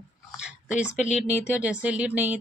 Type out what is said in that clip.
तो इस पर लीड नहीं थी और जैसे लीड नहीं।